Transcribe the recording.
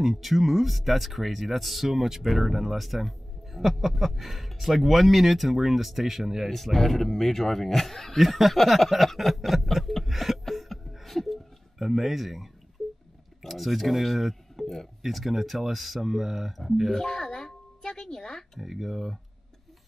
In two moves? That's crazy. That's so much better than last time. It's like 1 minute and we're in the station. Yeah, it's like better than me driving it. Amazing. So it's gonna tell us some. Yeah. 停好了，交给你了。 There you go.